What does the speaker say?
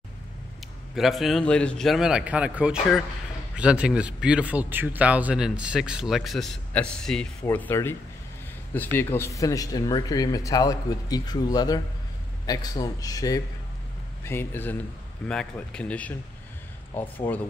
Good afternoon, ladies and gentlemen. Iconic Coach here, presenting this beautiful 2006 Lexus SC430. This vehicle is finished in mercury metallic with ecru leather. Excellent shape. Paint is in immaculate condition. All four of the